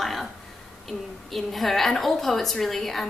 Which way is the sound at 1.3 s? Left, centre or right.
Centre.